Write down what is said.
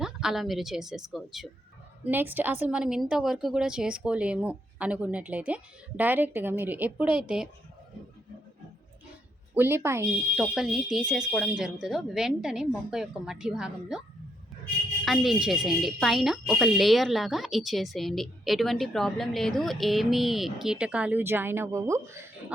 అలా మీరు చేసేసుకోవచ్చు. నెక్స్ట్ అసలు మనం ఇంత వర్క్ కూడా చేసుకోలేము అనుకున్నట్లయితే డైరెక్ట్గా మీరు ఎప్పుడైతే ఉల్లిపాయ తొక్కల్ని తీసేసుకోవడం జరుగుతుందో వెంటనే మొక్క యొక్క మట్టి భాగంలో అందించేసేయండి. పైన ఒక లేయర్ లాగా ఇచ్చేసేయండి. ఎటువంటి ప్రాబ్లం లేదు, ఏమీ కీటకాలు జాయిన్ అవ్వవు.